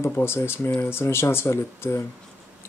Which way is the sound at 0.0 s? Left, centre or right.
Left.